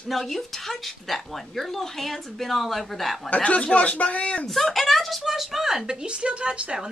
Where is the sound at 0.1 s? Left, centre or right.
Centre.